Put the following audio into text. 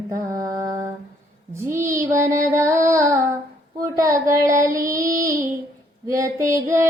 ಜೀವನದ ಪುಟಗಳಲ್ಲಿ ವ್ಯಥೆಗಳ.